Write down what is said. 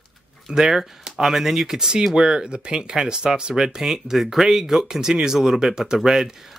there. And then you could see where the paint kind of stops, the red paint. The gray continues a little bit, but the red